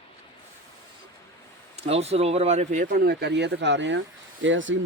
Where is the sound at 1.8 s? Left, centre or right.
Right.